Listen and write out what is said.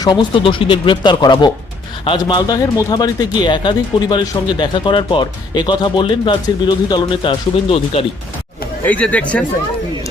সমস্ত দোষীদের গ্রেপ্তার করাবো। আজ মালদহের মোথাবাড়িতে গিয়ে একাধিক পরিবারের সঙ্গে দেখা করার পর একথা বললেন রাজ্যের বিরোধী দলনেতা শুভেন্দু অধিকারী। এই যে দেখছেন,